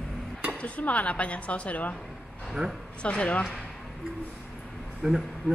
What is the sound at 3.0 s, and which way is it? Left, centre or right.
Speech, left.